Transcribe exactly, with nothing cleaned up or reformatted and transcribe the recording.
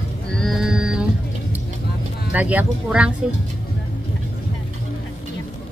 Hmm, bagi aku kurang sih.